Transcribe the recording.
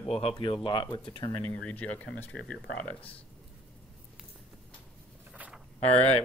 Will help you a lot with determining regiochemistry of your products. All right,